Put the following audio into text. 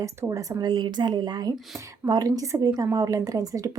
आज थोडासा मला लेट झालेला आहे. मॉर्निंगची सगळी कामं आवरल्यानंतर यांच्यासाठी.